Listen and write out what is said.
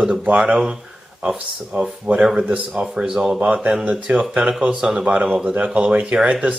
The bottom of whatever this offer is all about. Then the Two of Pentacles on the bottom of the deck all the way here. At this